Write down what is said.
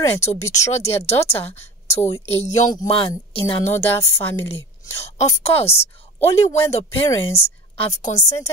To betroth their daughter to a young man in another family. Of course, only when the parents have consented.